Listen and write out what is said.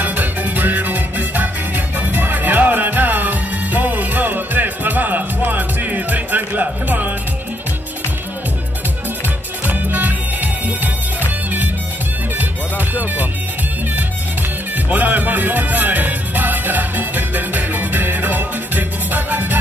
Y ahora now, 1, 2, 3, palmadas. 1, 2, 3, and clap. Come on. Una vez más, one time.